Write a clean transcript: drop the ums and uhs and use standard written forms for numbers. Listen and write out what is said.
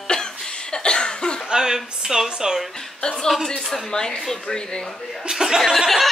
I am so sorry. Let's all do some mindful breathing.